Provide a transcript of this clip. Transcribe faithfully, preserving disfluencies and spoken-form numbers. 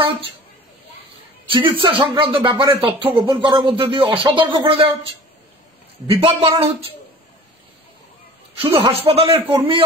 হচ্ছে, চিকিৎসা সংক্রান্ত ব্যাপারে তথ্য গোপন করার মধ্যে দিয়ে অসতর্ক করে দেওয়া হচ্ছে, বিপদ বাড়ানো হচ্ছে। শুধু হাসপাতালের কর্মী।